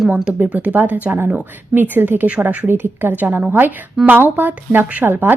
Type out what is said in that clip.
মন্তব্যের প্রতিবাদ জানানো। মিছিল থেকে সরাসরি ধিক্কার জানানো হয় মাওবাদ, নকশালবাদ।